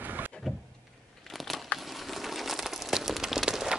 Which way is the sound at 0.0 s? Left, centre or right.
Right.